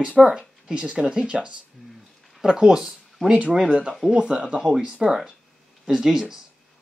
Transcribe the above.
Spirit. He's just going to teach us. But of course, we need to remember that the author of the Holy Spirit is Jesus.